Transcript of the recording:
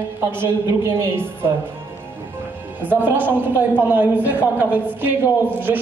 Także drugie miejsce. Zapraszam tutaj pana Józefa Kaweckiego z